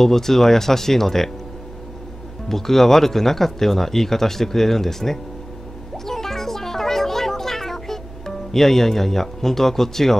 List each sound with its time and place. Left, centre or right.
0.0 s speech: centre
2.5 s speech: centre
6.0 s music: centre